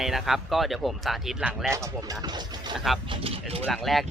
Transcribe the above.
นะครับ ก็เดี๋ยวผมสาธิตหลังแรกของผมนะครับเดี๋ยวดูหลังแรก